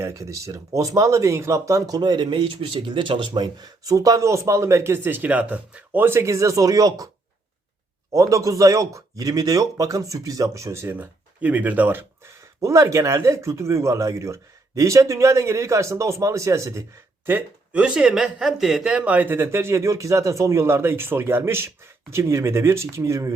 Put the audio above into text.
Arkadaşlarım. Osmanlı ve İnkılap'tan konu elemeye hiçbir şekilde çalışmayın. Sultan ve Osmanlı Merkez Teşkilatı. 18'de soru yok. 19'da yok. 20'de yok. Bakın sürpriz yapmış ÖSYM. 21'de var. Bunlar genelde kültür ve uygarlığa giriyor. Değişen dünya dengeleri karşısında Osmanlı siyaseti. ÖSYM hem TYT hem AYT'den tercih ediyor ki zaten son yıllarda iki soru gelmiş. 2020'de 1, 2021.